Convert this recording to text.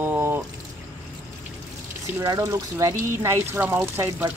Silverado looks very nice from outside, but